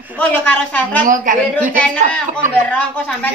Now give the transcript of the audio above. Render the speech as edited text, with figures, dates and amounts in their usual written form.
Engko ya karo subscribe Biru channel engko mbero engko sampean.